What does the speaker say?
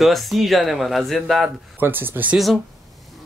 Tô assim já, né, mano? Azedado. Quanto vocês precisam?